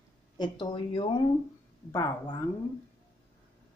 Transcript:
Ito yung bawang.